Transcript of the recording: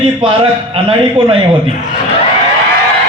की पारख अनाड़ी को नहीं होती।